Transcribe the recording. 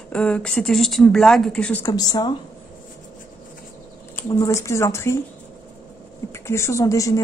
Que c'était juste une blague, quelque chose comme ça. Ou une mauvaise plaisanterie. Et puis que les choses ont dégénéré.